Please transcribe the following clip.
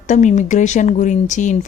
మొత్తం ఇమిగ్రేషన్ గురించి.